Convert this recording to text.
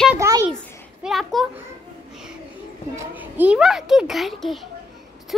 अच्छा गाइस, फिर आपको ईवा के घर के।